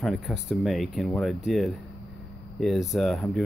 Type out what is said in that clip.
Trying to custom make, and what I did is I'm doing